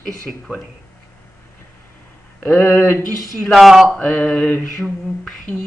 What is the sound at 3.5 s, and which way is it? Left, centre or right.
Speech, centre.